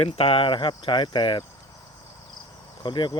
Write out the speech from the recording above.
นตานะครับ ใช้แต่ เขาเรียก